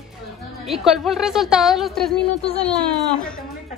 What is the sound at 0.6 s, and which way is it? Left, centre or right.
Speech, centre.